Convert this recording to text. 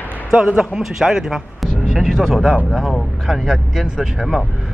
走走走，我们去下一个地方，先去走索道，然后看一下滇池的全貌。